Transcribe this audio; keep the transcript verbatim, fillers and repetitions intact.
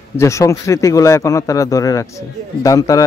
যে সংস্কৃতিগুলো এখনও তারা ধরে রাখছে। দান্তারা।